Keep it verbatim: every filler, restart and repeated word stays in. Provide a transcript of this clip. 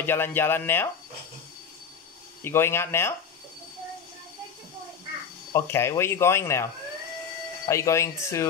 Jalan-jalan now? You going out now? Okay, where are you going now? Are you going to